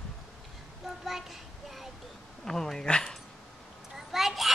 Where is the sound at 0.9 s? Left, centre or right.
Centre.